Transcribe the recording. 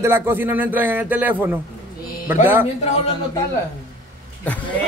De la cocina no entregan el teléfono, ¿verdad? Bueno, mientras solo anotarla.